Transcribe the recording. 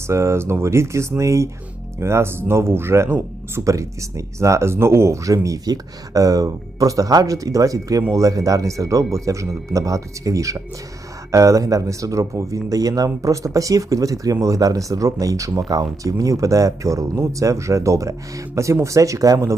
Знову рідкісний. І у нас знову вже, ну, супер рідкісний. О, вже міфік. Просто гаджет, і давайте відкриємо легендарний стардроп, бо це вже набагато цікавіше. Легендарний стардроп, він дає нам просто пасівку, і давайте відкриємо легендарний стардроп на іншому аккаунті. Мені випадає Pearl, ну це вже добре. На цьому все, чекаємо нових.